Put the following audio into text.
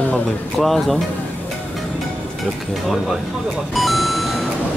장갑을 꽈서 이렇게 하는 거예요.